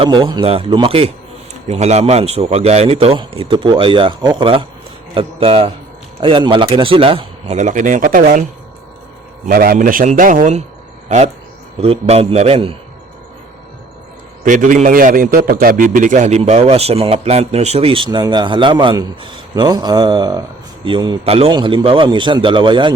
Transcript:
Mo na lumaki yung halaman. So kagaya nito, ito po ay okra at ayan, malaki na sila, malalaki na yung katawan, marami na siyang dahon at root bound na rin. Pwede rin mangyari ito pagka bibili ka halimbawa sa mga plant nurseries ng halaman, no? Yung talong halimbawa, minsan dalawa yan.